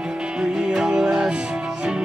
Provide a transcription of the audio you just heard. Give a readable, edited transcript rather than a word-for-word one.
The young lass, she